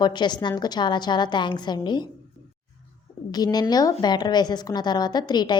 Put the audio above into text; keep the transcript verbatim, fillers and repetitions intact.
Support చేసినందుకు చాలా చాలా thanks అండి. గిన్నెలో బ్యాటర్ వేసేసుకున్న తర్వాత త్రీ టైమ్స్.